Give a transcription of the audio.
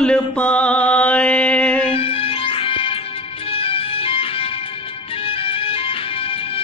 पाए।